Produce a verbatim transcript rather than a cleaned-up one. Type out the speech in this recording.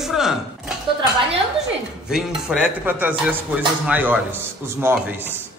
Fran? Tô trabalhando, gente. Vem um frete para trazer as coisas maiores, os móveis.